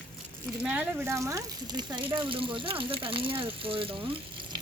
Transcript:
இது மேலே விடாமல் இப்படி சைடாக விடும்போது அந்த தண்ணியாக அது போயிடும்.